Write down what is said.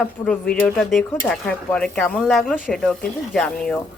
পুরো ভিডিওটা দেখো, দেখার পরে কেমন লাগলো সেটাও কিন্তু জানিও।